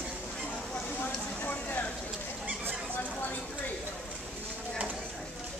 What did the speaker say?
121 is reported absent. 123.